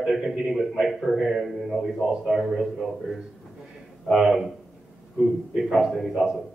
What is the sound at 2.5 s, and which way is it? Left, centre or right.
A man's voice, centre.